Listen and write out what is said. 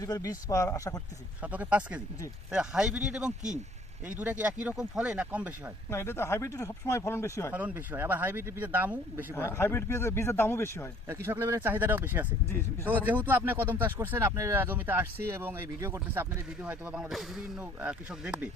করে বীজ পাওয়ার আশা করতেছি। শতকে 5 কেজি। জি। তাই হাইব্রিড এবং কিং এই দুটা কি একই রকম ফলে না কম বেশি হয়? না, এটা তো হাইব্রিড সবসময় ফলন বেশি হয়। ফলন বেশি হয়, আবার হাইব্রিড বীজের দামও বেশি পাওয়া যায়। হাইব্রিড বীজের দামও বেশি হয়। কৃষক লেভেলের চাহিদাটাও বেশি আছে। জি। তো যেহেতু আপনি কদম চাষ করছেন, আপনার জমিতে আসছি এবং এই ভিডিও করতেছে, আপনার এই ভিডিও হয়তো বা বাংলাদেশের বিভিন্ন কৃষক দেখবে।